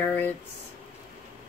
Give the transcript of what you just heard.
Carrots.